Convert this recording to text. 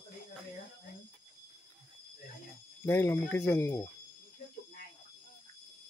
Đây là một cái giường ngủ.